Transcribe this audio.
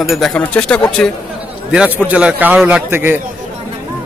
আপনাদের দেখানোর চেষ্টা করছি দিনাজপুর জেলার কাহারোলহাট থেকে।